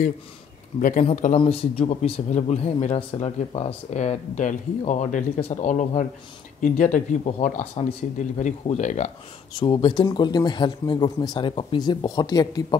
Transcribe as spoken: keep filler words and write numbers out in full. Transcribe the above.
Black and white colour में सिज्जू puppies available है मेरा सेलर के पास एट दिल्ली, और दिल्ली के साथ ऑल ओवर इंडिया तक भी बहुत आसानी से डिलीवरी हो जाएगा। सो, बेहतरीन क्वालिटी में, हेल्थ में, ग्रोथ में सारे पपीज़ है, बहुत ही एक्टिव।